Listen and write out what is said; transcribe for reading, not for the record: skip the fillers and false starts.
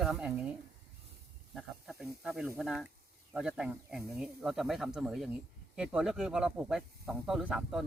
จะทำแอ่งอย่างนี้ นะครับ ถ้าเป็นหลุมคะน้าเราจะแต่งแอ่งอย่างนี้ เราจะไม่ทำเสมออย่างนี้ เหตุผลก็คือพอเราปลูกไป2ต้นหรือ3ต้น